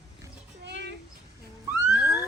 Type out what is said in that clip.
No.